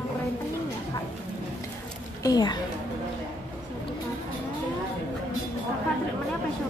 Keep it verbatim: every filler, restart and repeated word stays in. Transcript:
Brightening ya, Kak? Iya. Satu paket. Kakak treatmentnya facial.